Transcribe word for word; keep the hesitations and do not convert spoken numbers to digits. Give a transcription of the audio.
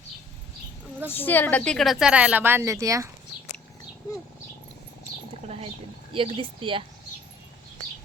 शेरड तिकडं चरायला बांधले या. तिकडं आहे ते एक दिसती या.